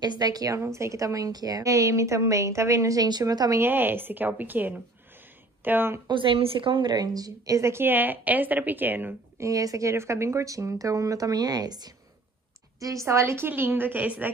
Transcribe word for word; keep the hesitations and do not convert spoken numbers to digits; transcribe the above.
Esse daqui eu não sei que tamanho que é. É M também, tá vendo, gente? O meu tamanho é S, que é o pequeno. Então, os M ficam grandes. Esse daqui é extra pequeno. E esse aqui ele fica bem curtinho. Então, o meu tamanho é S. Gente, então olha que lindo que é esse daqui.